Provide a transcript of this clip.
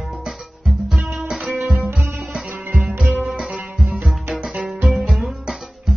(no speech)